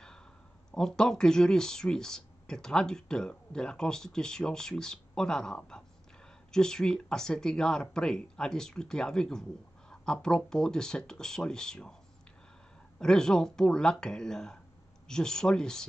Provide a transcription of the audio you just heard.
En tant que juriste suisse et traducteur de la Constitution suisse en arabe, je suis à cet égard prêt à discuter avec vous à propos de cette solution. Raison pour laquelle je sollicite.